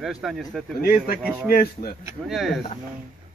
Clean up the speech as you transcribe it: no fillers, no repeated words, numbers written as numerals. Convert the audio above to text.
Reszta niestety To nie jest takie śmieszne. No nie jest, no.